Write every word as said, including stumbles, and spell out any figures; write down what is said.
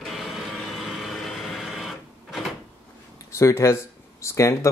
So it has scanned the